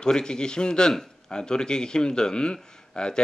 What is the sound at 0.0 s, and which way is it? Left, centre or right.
A man's voice, left.